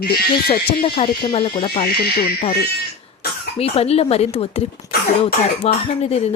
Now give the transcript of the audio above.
మీరు స్వచ్ఛంద కార్యక్రమాల్లో కూడా పాల్గొంటూ ఉంటారు. మీ పనిలో మరింత ఒత్తిడికి గురవుతారు. వాహనం లేదా.